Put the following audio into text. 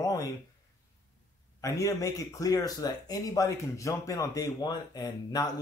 Growing, I need to make it clear so that anybody can jump in on day one and not lose.